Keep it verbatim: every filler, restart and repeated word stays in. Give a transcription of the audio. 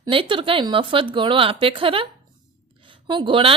નહીતર કાંઈ મફત ઘોડો આપે ખરા? હું ઘોડા.